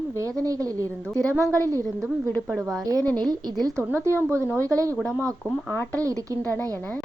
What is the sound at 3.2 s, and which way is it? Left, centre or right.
Speech, right.